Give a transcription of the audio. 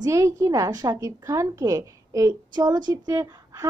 যেই কিনা শাকিব খানকে এই চলচ্চিত্রের।